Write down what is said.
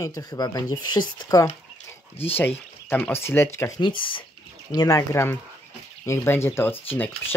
I to chyba będzie wszystko. Dzisiaj tam o sileczkach nic nie nagram. Niech będzie to odcinek.